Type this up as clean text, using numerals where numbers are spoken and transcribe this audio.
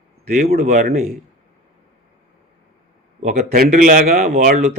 దేవుడు వారిని ఒక తండ్రిలాగా వాళ్ళు.